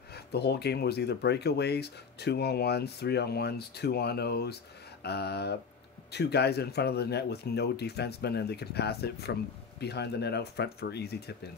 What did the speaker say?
The whole game was either breakaways, 2-on-1s, 3-on-1s, 2-on-0s, two guys in front of the net with no defenseman, and they can pass it from behind the net out front for easy tip-ins.